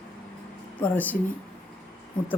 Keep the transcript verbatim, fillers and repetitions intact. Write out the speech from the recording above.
Parassini.